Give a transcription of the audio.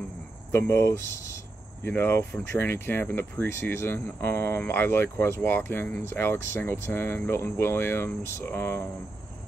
The most, you know, from training camp in the preseason. I like Quez Watkins, Alex Singleton, Milton Williams.